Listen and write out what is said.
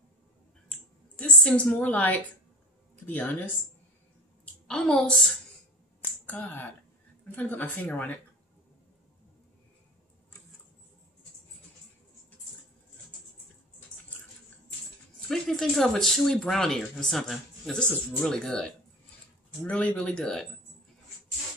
This seems more like, to be honest, almost, God, I'm trying to put my finger on it. Makes me think of a chewy brownie or something. This is really good. Really, really good.